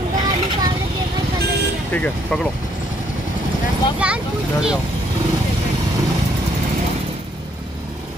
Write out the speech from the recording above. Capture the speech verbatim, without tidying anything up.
ठीक है, पकड़ो, बैठ जाओ।